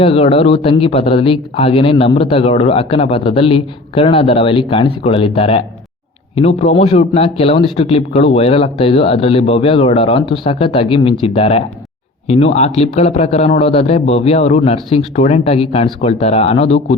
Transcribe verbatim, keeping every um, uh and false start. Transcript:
ಗೌಡರು ತಂಗಿ ಪಾತ್ರದಲ್ಲಿ, ಹಾಗೇನೆ ನಮ್ರತಾ ಗೌಡರು ಅಕ್ಕನ ಪಾತ್ರದಲ್ಲಿ ಕರ್ಣ ಧಾರಾವಾಹಿಯಲ್ಲಿ ಕಾಣಿಸಿಕೊಳ್ಳಲಿದ್ದಾರೆ. ಇನ್ನು ಪ್ರೋಮೋ ಶೂಟ್ನ ಕೆಲವೊಂದಿಷ್ಟು ಕ್ಲಿಪ್ಗಳು ವೈರಲ್ ಆಗ್ತಾ ಇದ್ದು, ಅದರಲ್ಲಿ ಭವ್ಯ ಗೌಡರು ಅಂತೂ ಸಖತ್ತಾಗಿ ಮಿಂಚಿದ್ದಾರೆ. ಇನ್ನು ಆ ಕ್ಲಿಪ್ಗಳ ಪ್ರಕಾರ ನೋಡೋದಾದ್ರೆ, ಭವ್ಯ ಅವರು ನರ್ಸಿಂಗ್ ಸ್ಟೂಡೆಂಟ್ ಆಗಿ ಕಾಣಿಸ್ಕೊಳ್ತಾರಾ ಅನ್ನೋದು.